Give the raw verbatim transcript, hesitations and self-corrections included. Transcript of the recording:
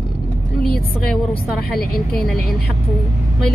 الوليد صغيور، والصراحة العين كاينه، العين حق. الله.